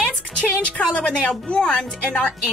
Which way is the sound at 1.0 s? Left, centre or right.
Centre.